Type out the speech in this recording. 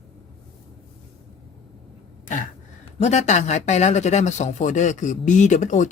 เมื่อหน้าต่างหายไปแล้วเราจะได้มา 2 โฟลเดอร์คือ BOOG.